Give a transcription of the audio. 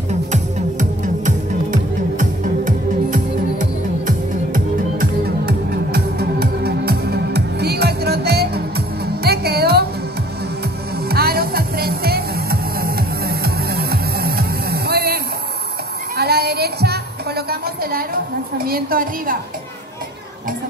Sigo el trote, me quedo. Aros al frente. Muy bien. A la derecha colocamos el aro, lanzamiento arriba.